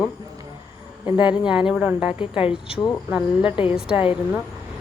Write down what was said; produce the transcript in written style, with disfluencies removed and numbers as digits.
എന്തായാലും ഞാനിവിടെ ഉണ്ടാക്കി കഴിച്ചു, നല്ല ടേസ്റ്റായിരുന്നു.